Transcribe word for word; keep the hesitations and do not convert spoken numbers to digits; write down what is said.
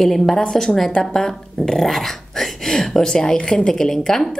El embarazo es una etapa rara. O sea, hay gente que le encanta.